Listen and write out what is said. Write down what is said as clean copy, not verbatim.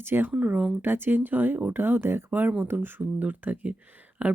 যে এখন রংটা চেঞ্জ হয় ওটাও দেখবার মতন সুন্দর থাকে। আর।